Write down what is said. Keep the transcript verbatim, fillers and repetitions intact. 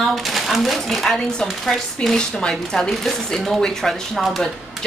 Now I'm going to be adding some fresh spinach to my bitter leaf. This is in no way traditional, but